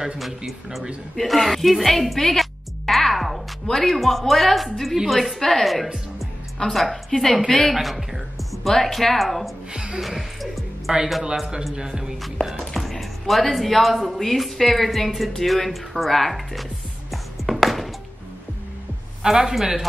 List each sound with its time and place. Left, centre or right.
1.1 s speech: centre
2.9 s music: centre
3.6 s a woman's voice: centre
7.7 s a woman's voice: centre
10.9 s speech: centre
12.5 s speech: centre
17.1 s music: centre
19.2 s a man's voice: centre